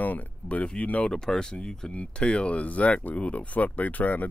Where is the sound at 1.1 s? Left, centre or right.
Centre.